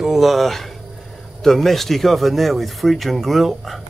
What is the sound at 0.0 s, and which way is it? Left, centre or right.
Speech, centre.